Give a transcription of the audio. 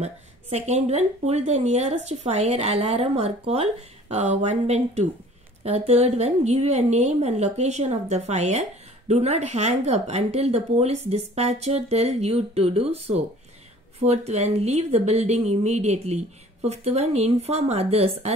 Second one, pull the nearest fire alarm or call 112. Third one, give your name and location of the fire. Do not hang up until the police dispatcher tell you to do so. Fourth one, leave the building immediately. Fifth one, inform others.